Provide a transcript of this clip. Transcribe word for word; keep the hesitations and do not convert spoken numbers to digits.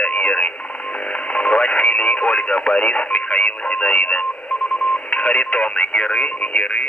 Еры. Василий, Ольга, Борис, Михаил, Зинаида. Харитон, Еры, Еры.